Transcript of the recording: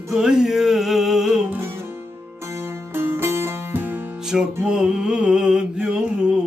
Çakmağın yolu.